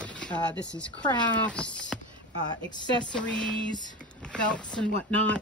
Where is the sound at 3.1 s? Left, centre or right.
Centre.